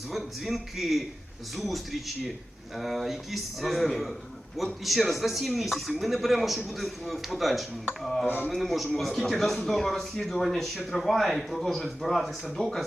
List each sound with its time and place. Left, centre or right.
0.1 s a man's voice: centre
12.6 s speech: left